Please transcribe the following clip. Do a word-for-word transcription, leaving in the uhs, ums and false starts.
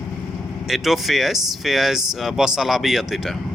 এটাও পেঁয়াজ, পেঁয়াজ বসাল আবিয়াত এটা।